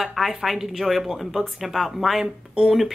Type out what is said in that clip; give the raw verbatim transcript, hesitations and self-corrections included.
I find enjoyable in books and about my own